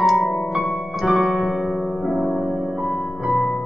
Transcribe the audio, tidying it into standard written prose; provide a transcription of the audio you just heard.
(no speech)